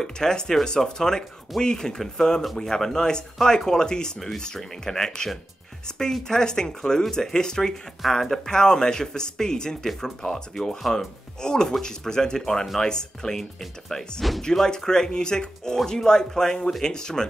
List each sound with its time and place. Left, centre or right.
0.0 s speech: centre
8.0 s speech: centre
8.5 s speech: centre